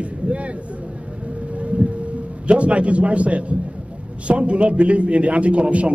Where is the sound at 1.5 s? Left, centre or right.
Right.